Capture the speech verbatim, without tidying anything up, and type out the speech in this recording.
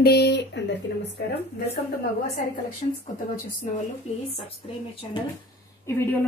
అండి, అందరికీ నమస్కారం. Welcome to Maguva Saree Collections. కొత్తగా చూస్తున్న వాళ్ళు please subscribe my channel. ఈ వీడియోలో.